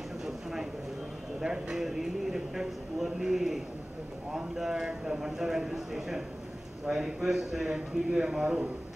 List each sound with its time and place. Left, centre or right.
1.4 s speech: centre